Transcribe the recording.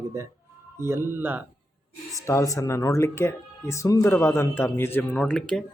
ಈ ಎಲ್ಲ ಸ್ಟಾಲ್ಸನ್ನು ನೋಡಲಿಕ್ಕೆ, ಈ ಸುಂದರವಾದಂಥ ಮ್ಯೂಸಿಯಂ ನೋಡಲಿಕ್ಕೆ.